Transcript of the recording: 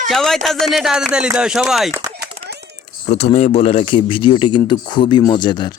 সবাই তার জন্য এটা হাতে তালি দাও সবাই। প্রথমে বলে রাখি, ভিডিওটি কিন্তু খুবই মজাদার।